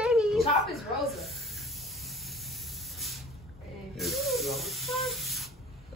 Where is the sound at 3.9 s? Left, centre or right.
Centre.